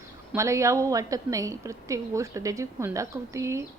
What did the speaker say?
मला यावं वाटत नाही. प्रत्येक गोष्ट त्याची खूण दाखवते.